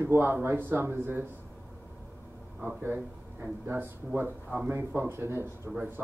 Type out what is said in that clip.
To go out and write summonses, okay, and that's what our main function is, to write.